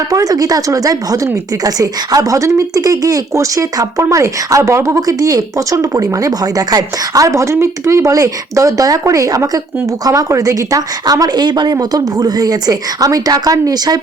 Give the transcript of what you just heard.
তারপরে তো গীতা চলে যায় ভজন মিত্রির কাছে, আর ভজন মিত্রিকে গিয়ে কষিয়ে থাপ্পড় মারে আর বড়বাবুকে দিয়ে প্রচণ্ড পরিমাণে ভয় দেখায়। আর ভজন মিত্রি বলে, দয়া করে আমাকে ক্ষমা করে দে গীতা, আমার এইবারের মতন ভুল হয়ে গেছে, আমি টাকার নেশায়।